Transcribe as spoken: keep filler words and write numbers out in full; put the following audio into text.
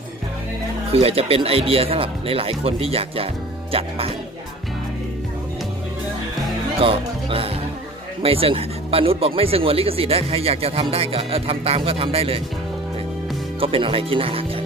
เผื่อจะเป็นไอเดียสำหรับหลายๆคนที่อยากจะจัดบ้าน ก็ ไม่สงปานุชบอกไม่สงวนลิขสิทธิ์ได้ใครอยากจะทำได้ก็ทำตามก็ทำได้เลย ก็เป็นอะไรที่น่ารัก